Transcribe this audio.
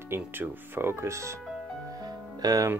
Into focus.